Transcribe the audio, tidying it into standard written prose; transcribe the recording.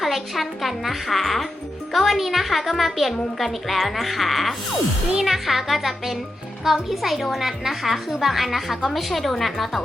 Collection กันนะคะ ก็วันนี้นะคะก็มาเปลี่ยนมุมกันอีกแล้วนะคะ นี่นะคะก็จะเป็นกล่องที่ใส่โดนัทนะคะ คือบางอันนะคะก็ไม่ใช่โดนัทเนาะแต่